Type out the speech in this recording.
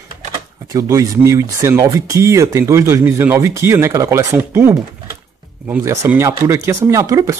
Aqui o 2019 Kia, tem dois 2019 Kia, né, que é da coleção Turbo. Vamos ver essa miniatura aqui. Essa miniatura, pessoal,